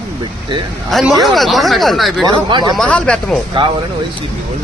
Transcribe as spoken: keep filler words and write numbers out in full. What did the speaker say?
పెడితే ఆయన మొహం కాదు, మొహం కాదు, మొహం- మొహాలు పెట్టము. కావాలని వైసీపీ వాళ్ళు.